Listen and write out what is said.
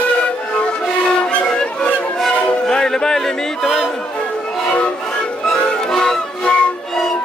Baile, baile, amiguito, baile.